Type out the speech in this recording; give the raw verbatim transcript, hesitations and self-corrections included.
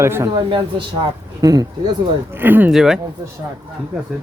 Collection. ভাই ম্যানসের shirt. হুম। ঠিক আছে ভাই। জি ভাই। ম্যানসের শার্ট। ঠিক আছে।